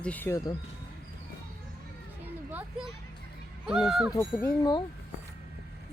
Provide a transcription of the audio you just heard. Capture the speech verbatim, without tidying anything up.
Düşüyordun. Şimdi bakın. Enes'in topu değil mi o?